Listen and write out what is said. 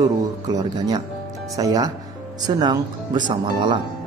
Seluruh keluarganya. Saya senang bersama Lala.